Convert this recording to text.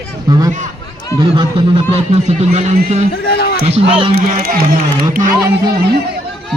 सोबत गडी बाद करण्याचा प्रयत्न सचिन वाल्यांचा, वाशिम वाल्यांचा, यवतमाळ वाल्यांचा आणि.